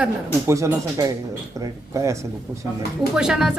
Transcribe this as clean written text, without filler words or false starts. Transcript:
करणार आहोत. उपोषणाचं काय काय असेल उपोषण? उपोषणाचा.